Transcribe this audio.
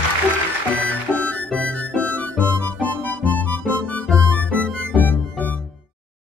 (no speech)